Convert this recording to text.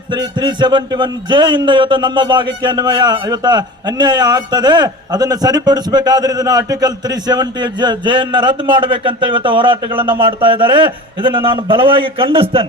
371J ಇಂದ ಇವತ್ತು ನಮ್ಮ ಭಾಗಕ್ಕೆ ಅನ್ವಯ ಇವತ್ತು ಅನ್ಯಾಯ ಆಗ್ತದೆ. ಅದನ್ನು ಸರಿಪಡಿಸಬೇಕಾದ್ರೆ ಇದನ್ನ ಆರ್ಟಿಕಲ್ 370J ಅನ್ನ ರದ್ದು ಮಾಡಬೇಕಂತ ಇವತ್ತು ಹೋರಾಟಗಳನ್ನ ಮಾಡ್ತಾ ಇದ್ದಾರೆ. ಇದನ್ನು ನಾನು ಬಲವಾಗಿ ಖಂಡಿಸ್ತೇನೆ.